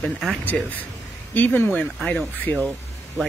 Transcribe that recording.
And active, even when I don't feel like.